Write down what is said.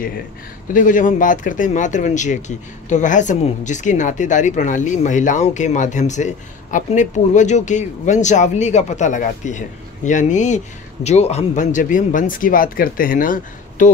है। तो देखो, जब हम बात करते हैं मातृवंशीय की, तो वह समूह जिसकी नातेदारी प्रणाली महिलाओं के माध्यम से अपने पूर्वजों की वंशावली का पता लगाती है। यानी जो हम जब भी हम वंश की बात करते हैं ना, तो